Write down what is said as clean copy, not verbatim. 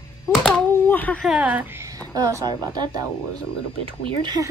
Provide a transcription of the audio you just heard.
Oh, sorry about that. That was a little bit weird.